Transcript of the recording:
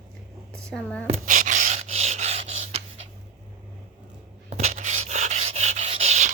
Tamam.